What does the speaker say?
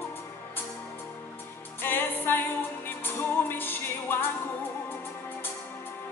E Sayuni mtumishi wangu.